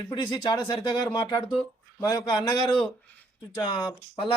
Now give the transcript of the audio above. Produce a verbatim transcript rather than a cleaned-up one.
ZPTC Chada Saritha గారు మాట్లాడుతూ మా యొక్క అన్నగారు చ- పల్లా.